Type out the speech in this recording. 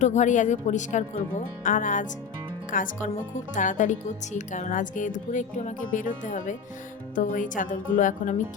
ঘরই আজকে পরিষ্কার করব। আর আজ কাজকর্ম খুব তাড়াতাড়ি করছি, কারণ আজকে দুপুরে একটু আমাকে বেরোতে হবে। তো এই চাদরগুলো এখন আমি